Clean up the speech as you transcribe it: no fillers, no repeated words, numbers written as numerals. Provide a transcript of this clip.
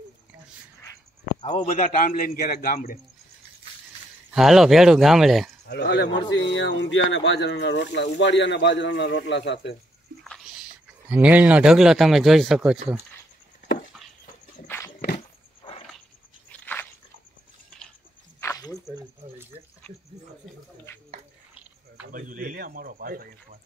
આવો બધા ટાઈમ લઈને ક્યારેક ગામડે. હાલો ભેડું ગામડે. હાલે મળશે અહીંયા ઊંધિયા અને બાજરાના રોટલા, ઉબાડિયા અને બાજરાના રોટલા સાથે. નીણનો ઢગલો તમે જોઈ શકો છો. બાજુ લઈ લે અમારો પાછો એકવાર.